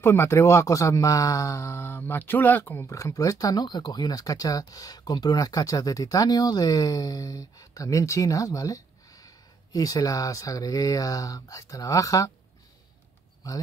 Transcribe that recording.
Pues me atrevo a cosas más chulas, como por ejemplo esta, ¿no? Que cogí unas cachas, compré unas cachas de titanio, también chinas, ¿vale? Y se las agregué a esta navaja, ¿vale?